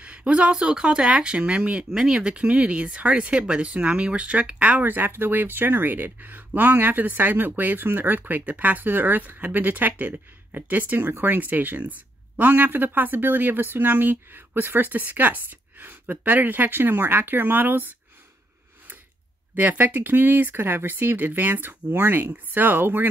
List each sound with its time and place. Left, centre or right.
0.0 s speech: right
19.5 s speech: right